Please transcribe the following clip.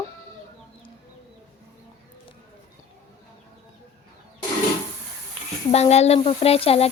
బంగాళదుంప ఫ్రై చాలా.